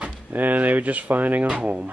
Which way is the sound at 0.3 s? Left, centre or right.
Right.